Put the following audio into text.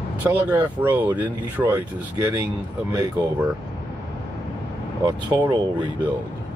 Telegraph Road in Detroit is getting a makeover, a total rebuild.